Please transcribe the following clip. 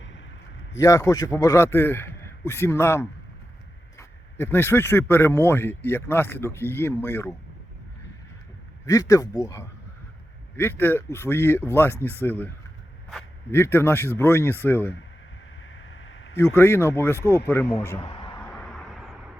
Я хочу побажати усім нам якнайшвидшої перемоги і як наслідок її миру. Вірте в Бога, вірте у свої власні сили, вірте в наші Збройні сили. І Україна обов'язково переможе.